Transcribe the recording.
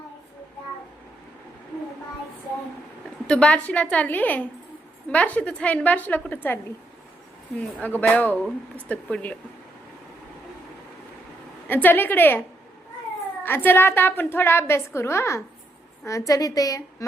तू बार्शीला चालली? बार्शीतच आहे ना, बार्शीला कुठं चालली? अगं बाय, हो, पुस्तक पडलं. चल इकडे ये. चला, आता आपण थोडा अभ्यास करू. हा, चल इथे ये.